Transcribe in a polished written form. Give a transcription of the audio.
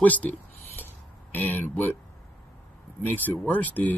Twisted. And what makes it worse is